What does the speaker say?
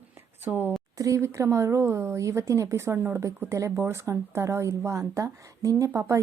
So Trivikram ಅವರು ಇವತ್ತಿನ episode ನೋಡಬೇಕು, ತಲೆ ಬೋಳ್ಸ್ಕೊತಾರೋ ಇಲ್ವಾ ಅಂತ. ನಿನ್ನೆ ಪಾಪ.